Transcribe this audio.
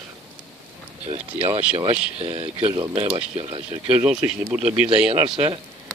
Evet, yavaş yavaş köz olmaya başlıyor arkadaşlar. Köz olsun şimdi, burada birden yanarsa.